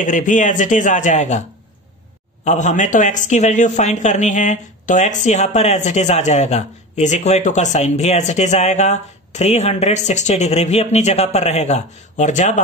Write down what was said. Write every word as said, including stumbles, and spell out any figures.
Degree भी as it is आ जाएगा। अब हमें तो x की वैल्यू फाइंड करनी है, तो x यहाँ पर as it is आ जाएगा, is equal to का साइन भी as it is आएगा, तीन सौ साठ डिग्री भी अपनी जगह पर रहेगा। और जब।